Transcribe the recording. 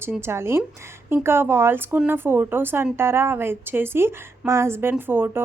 ఆలోచించాలి. ఇంకా వాల్స్కున్న ఫొటోస్ అంటారా, అవి వచ్చేసి మా హస్బెండ్ ఫోటో.